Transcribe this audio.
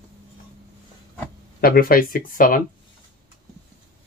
5567.